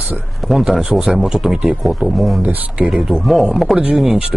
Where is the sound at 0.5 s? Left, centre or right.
Centre.